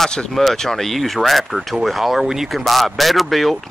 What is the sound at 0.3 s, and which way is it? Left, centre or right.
Speech, centre.